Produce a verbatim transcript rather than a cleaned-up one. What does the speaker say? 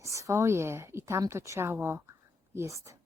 Swoje i tamto ciało jest.